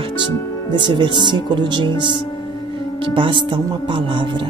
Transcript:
Desse versículo diz que basta uma palavra.